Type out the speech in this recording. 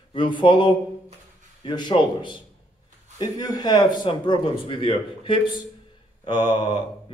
will follow your shoulders. If you have some problems with your hips,